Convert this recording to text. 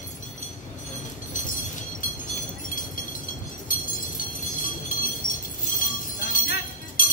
(no speech)